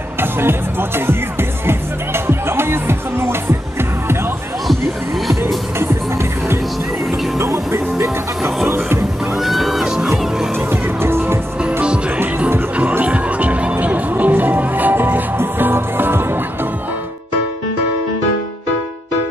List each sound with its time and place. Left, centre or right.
0.2 s speech: right
1.7 s music: right
7.1 s music: right
8.6 s music: right
9.4 s music: centre
10.7 s music: right
13.0 s music: right